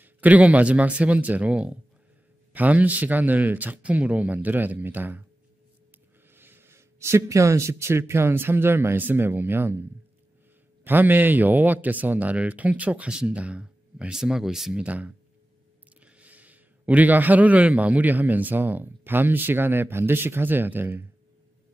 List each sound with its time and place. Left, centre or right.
0.0 s speech: right
6.3 s a man's voice: right; by 14.8 s centre
14.8 s a man's voice: right